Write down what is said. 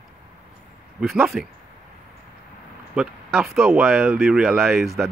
with nothing. But after a while, they realized that